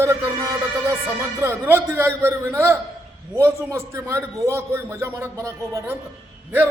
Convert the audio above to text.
ಕರ್ನಾಟಕದ ಸಮಗ್ರ ಅಭಿವೃದ್ಧಿಗಾಗಿ ಬರೀ ವಿನಃ ಮೋಜು ಮಸ್ತಿ ಮಾಡಿ ಗೋವಾಕ್ಕೆ ಹೋಗಿ ಮಜಾ ಮಾಡಕ್ಕೆ ಬರಕ್ಕೆ ಹೋಗ್ಬೇಡ್ರ ಅಂತ ನೇರ.